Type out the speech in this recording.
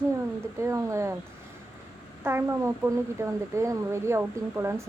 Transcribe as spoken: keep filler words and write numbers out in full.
வந்துட்டு அவங்க தாய்மாமா பொண்ணுக்கிட்ட வந்துட்டு நம்ம வெளியே அவுட்டிங் போகலான்னு.